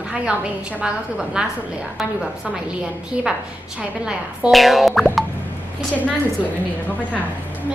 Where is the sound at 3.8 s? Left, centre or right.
Centre.